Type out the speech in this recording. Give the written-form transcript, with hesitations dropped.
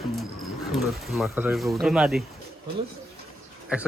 সুন্দর মাখা জায়গা কবুতর। এই মাদি।